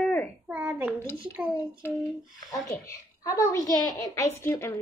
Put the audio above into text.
Okay, how about we get an ice cube and we